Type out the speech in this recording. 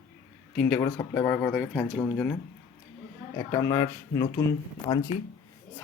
তিনটে করে সাপ্লাই বার করা থাকে ফ্যান চালানোর জন্যে। একটা আপনার নতুন আনছি।